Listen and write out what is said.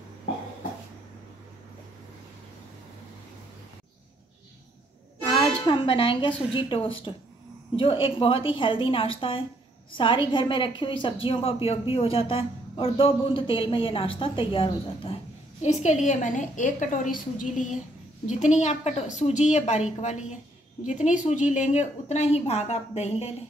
आज हम बनाएंगे सूजी टोस्ट, जो एक बहुत ही हेल्दी नाश्ता है। सारी घर में रखी हुई सब्जियों का उपयोग भी हो जाता है और 2 बूंद तेल में ये नाश्ता तैयार हो जाता है। इसके लिए मैंने एक कटोरी सूजी ली है। जितनी आप सूजी ये बारीक वाली है, जितनी सूजी लेंगे उतना ही भाग आप दही ले लें।